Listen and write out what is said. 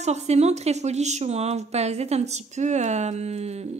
Forcément très folichon, hein. Vous êtes un petit peu...